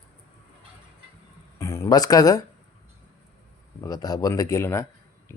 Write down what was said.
बस का आता? बघ, आता हा बंद केलं ना.